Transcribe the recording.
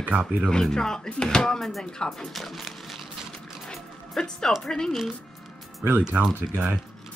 Copied them. He drew them and then copied them. But still, pretty neat. Really talented guy.